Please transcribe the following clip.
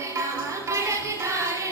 खड़ग धारण।